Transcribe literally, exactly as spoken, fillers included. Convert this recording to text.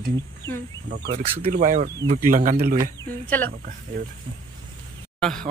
Odokké ríksutil bai bík langkan dil ya. Chalo. Odokké ayo.